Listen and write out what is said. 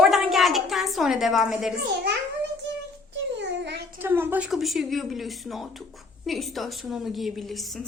Oradan geldikten sonra devam ederiz. Hayır, ben bunu giymek istemiyorum artık. Tamam, başka bir şey giyebilirsin artık. Ne istersen onu giyebilirsin.